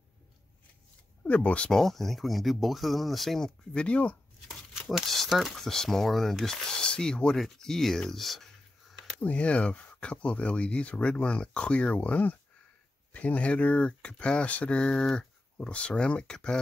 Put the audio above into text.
They're both small. I think we can do both of them in the same video. Let's start with the smaller one and just see what it is. We have a couple of LEDs, a red one and a clear one. Pin header, capacitor, little ceramic capacitor.